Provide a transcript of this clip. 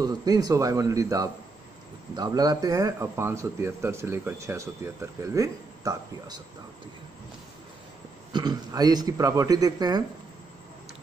से 300 वायुमंडलीय दाब लगाते हैं और 573 से लेकर 673 केल्विन ताप की आवश्यकता होती है। आइए इसकी प्रॉपर्टी देखते हैं।